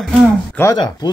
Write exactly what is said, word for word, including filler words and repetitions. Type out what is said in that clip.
응. 가자.